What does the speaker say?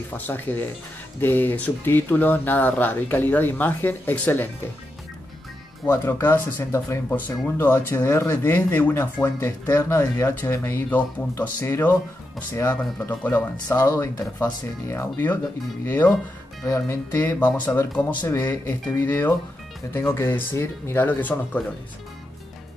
Desfasaje de subtítulos, nada raro. Y calidad de imagen excelente. 4K, 60 frames por segundo, HDR desde una fuente externa, desde HDMI 2.0, o sea, con el protocolo avanzado de interfase de audio y de video. Realmente vamos a ver cómo se ve este video. Le tengo que decir, mirá lo que son los colores.